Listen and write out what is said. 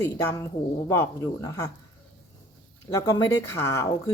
สีดำหูบอกอยู่นะคะ แล้วก็ไม่ได้ขาวคือ